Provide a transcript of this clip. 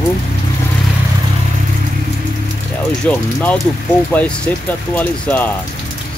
É o Jornal do Povo aí sempre atualizado.